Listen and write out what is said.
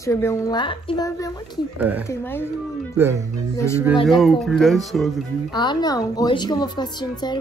Gente vai beber um lá e vai beber um aqui. É. Tem mais um ainda. Não, mas eu beber só um que me dá sono, viu? Ah, não. Hoje que eu vou ficar assistindo série.